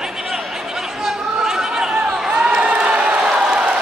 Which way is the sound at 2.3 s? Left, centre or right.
Centre.